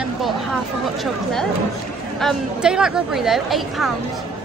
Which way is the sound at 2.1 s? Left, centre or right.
Centre.